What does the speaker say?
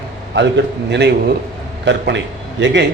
அதுக்கடுத்து நினைவு, கற்பனை. எகைன்.